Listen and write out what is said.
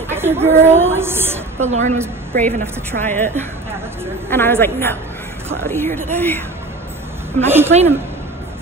The girls. But Lauren was brave enough to try it. Yeah, that's true. And I was like, no. Cloudy here today. I'm not complaining.